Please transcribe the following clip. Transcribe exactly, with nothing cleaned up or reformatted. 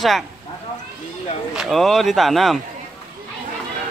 Sak. Oh, ditanam.